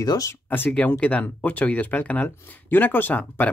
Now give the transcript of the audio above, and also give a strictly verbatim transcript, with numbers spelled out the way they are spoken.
Dos, así que aún quedan ocho vídeos para el canal. Y una cosa, para...